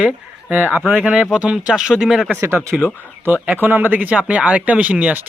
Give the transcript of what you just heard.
আপনার এখানে প্রথম 400 ডিমের একটা সেট ছিল, তো এখন আমরা দেখেছি আপনি আরেকটা মেশিন নিয়ে আসছেন।